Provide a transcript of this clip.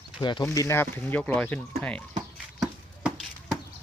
เผื่อถมดินนะครับ ถึงยกลอยขึ้นให้